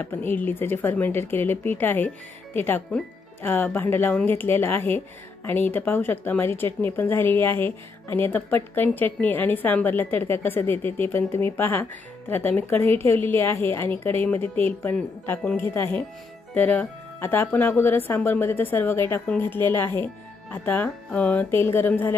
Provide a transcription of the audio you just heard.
आपण इडलीचं जे फर्मेंटेड केलेलं पीठ आहे ते टाकून भांडं लावून घेतलेलं आहे. आणि इथं पाहू शकता माझी चटणी पण झालेली आहे. आणि आता पटकन चटणी आणि सांबारला तडका कसं देते ते पण तुम्ही पहा. तर आता मी कढई ठेवलेली आहे आणि कढईमध्ये तेल पण टाकून घेत आहे. तर आता आपण अगोदरच सांबारमध्ये तर सर्व काही टाकून घेतलेलं आहे. आता तेल गरम झालं.